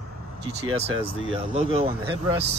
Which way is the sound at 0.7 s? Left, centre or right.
Centre.